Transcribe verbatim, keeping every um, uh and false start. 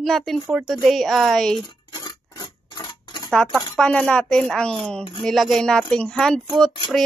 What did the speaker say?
Natin for today ay tatakpan na natin ang nilagay nating hand foot print.